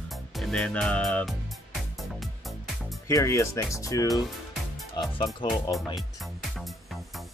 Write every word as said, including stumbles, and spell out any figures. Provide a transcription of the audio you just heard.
And then uh, here he is next to uh, Funko All Might.